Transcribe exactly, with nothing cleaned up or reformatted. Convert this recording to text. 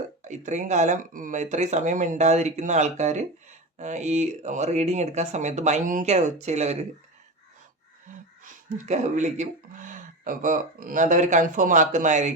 ഇത്രയും കാലം, ഇത്രയും സമയം മിണ്ടാതിരിക്കുന്ന ആൾക്കാർ ഈ റീഡിങ് എടുക്കാൻ സമയത്ത് ഭയങ്കര ഒച്ചയിലവർ വിളിക്കും. അപ്പോൾ അതവർ കൺഫേം ആക്കുന്നതായിരിക്കും.